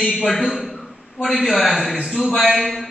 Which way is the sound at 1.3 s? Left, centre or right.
Centre.